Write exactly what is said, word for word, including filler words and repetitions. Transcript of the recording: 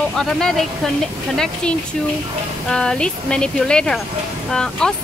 Automatic conne- connecting to uh, this manipulator. Uh, also.